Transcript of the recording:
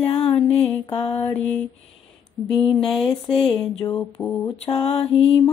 कल्याणकारी। विनय से जो पूछा।